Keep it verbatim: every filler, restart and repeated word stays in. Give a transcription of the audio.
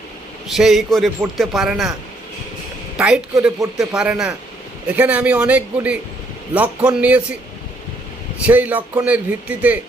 সে ই করে পড়তে পারে না, টাইট করে পড়তে পারে না। এখানে আমি অনেকগুলি লক্ষণ নিয়েছি, সেই লক্ষণের ভিত্তিতে।